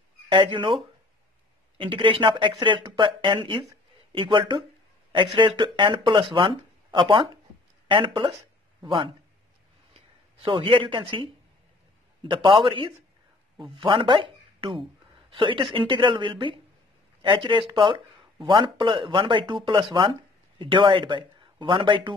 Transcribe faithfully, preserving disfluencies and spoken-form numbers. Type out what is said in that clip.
As you know, integration of x raised to n is equal to x raised to n plus one upon n plus one. So here you can see the power is one by two. So its integral will be h raised to power one plus one by two plus one divided by one by two.